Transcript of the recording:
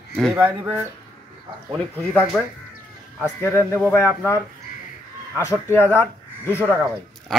এই ভাই নিবে উনি খুশি থাকবে। আজকে রেট নেবো ভাই আপনার 68,200 টাকা ভাই।